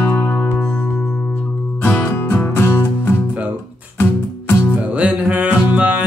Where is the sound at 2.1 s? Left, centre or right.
Left.